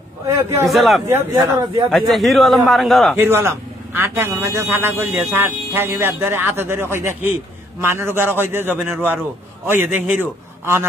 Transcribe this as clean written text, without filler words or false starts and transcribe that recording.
Bisalam. Accá, Hero Alom maron goro. Hero Alom. Añár théngor maze sála goille, ঠেং ইবার ধরে, আতে ধরে কই দে কি, মানুষ উগ্গারে কই দে জবিনর উয়ারু, ওই দে হিরো। অনর।